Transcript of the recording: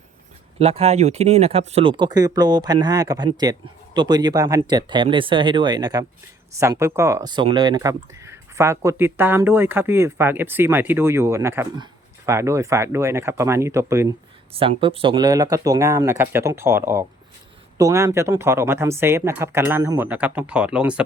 ราคาอยู่ที่นี่นะครับ สรุปก็คือโปร1,500กับ1,700ตัวปืนยีบาง1,700แถมเลเซอร์ให้ด้วยนะครับ สั่งปุ๊บก็ส่งเลยนะครับ ฝากกดติดตามด้วยครับพี่ฝาก FC ใหม่ที่ดูอยู่นะครับ ฝากด้วยฝากด้วยนะครับ ประมาณนี้ตัวปืน สั่งปุ๊บส่งเลยแล้วก็ตัวง่ามนะครับ จะต้องถอดออก ตัวง่ามจะต้องถอดออกมาทำ safe นะครับการลั่นทั้งหมดนะครับ ต้องถอดลงส